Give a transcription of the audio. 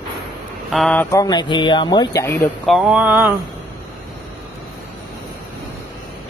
Con này thì mới chạy được có.